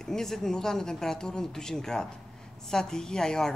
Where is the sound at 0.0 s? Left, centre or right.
Centre.